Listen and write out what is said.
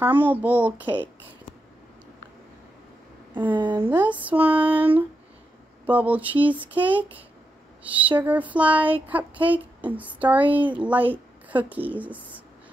Caramel bowl cake. And this one, bubble cheesecake, sugarfly cupcake, and starry light cookies.